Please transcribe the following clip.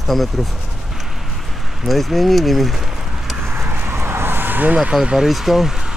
Metrów. No i zmienili mi. Nie na Kalwaryjską,